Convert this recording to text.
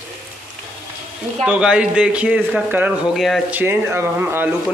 तो गाइस देखिए इसका कलर हो गया है चेंज। अब हम आलू को।